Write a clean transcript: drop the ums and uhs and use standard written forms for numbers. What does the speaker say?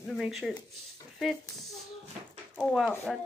To make sure it fits. Oh wow, that.